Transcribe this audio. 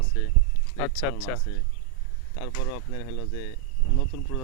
আছে, আচ্ছা। আছে। তারপরও আপনার হলো যে নতুন।